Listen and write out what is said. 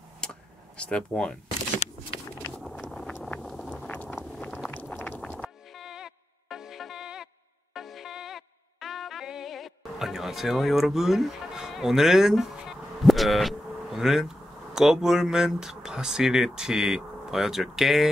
Step 1. 안녕하세요, 여러분. 오늘은 government facility 보여줄게.